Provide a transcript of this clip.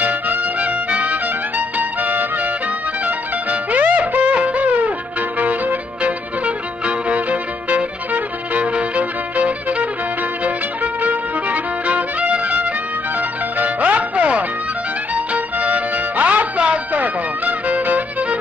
Up four. Outside circle.